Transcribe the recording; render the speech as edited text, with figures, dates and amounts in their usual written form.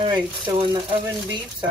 Alright, so when the oven beeps,